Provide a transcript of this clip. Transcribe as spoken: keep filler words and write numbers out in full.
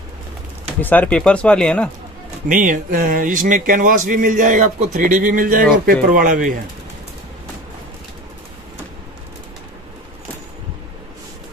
ये सारे पेपर्स वाली है ना? नहीं है, इसमें कैनवास भी मिल जाएगा आपको, थ्री डी भी मिल जाएगा और पेपर वाला भी है।